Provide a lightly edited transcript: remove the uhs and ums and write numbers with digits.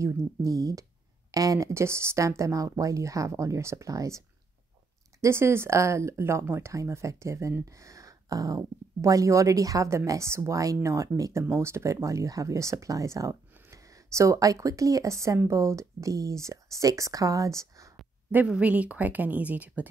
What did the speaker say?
You need and just stamp them out while you have all your supplies. This is a lot more time effective, and while you already have the mess, why not make the most of it while you have your supplies out? So I quickly assembled these 6 cards. They were really quick and easy to put